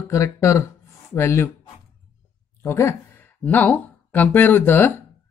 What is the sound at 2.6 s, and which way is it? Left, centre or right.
Speech, left.